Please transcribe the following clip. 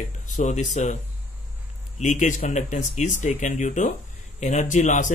So this leakage conductance is taken due to energy losses.